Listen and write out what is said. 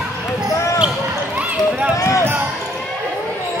Keep it out, keep it out.